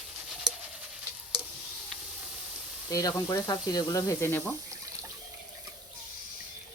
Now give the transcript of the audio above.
তো এইরকম করে সব চিড়েগুলো ভেজে নেব।